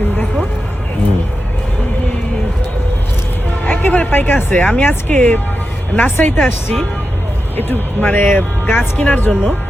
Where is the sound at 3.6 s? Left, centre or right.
Left.